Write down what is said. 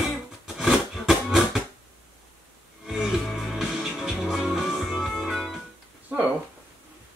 So,